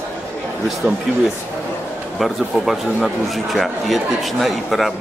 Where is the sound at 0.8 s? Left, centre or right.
Centre.